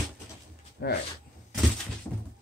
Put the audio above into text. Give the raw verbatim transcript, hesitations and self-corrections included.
All right.